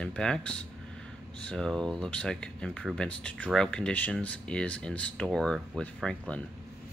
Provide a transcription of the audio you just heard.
Impacts. So looks like improvements to drought conditions is in store with Franklin.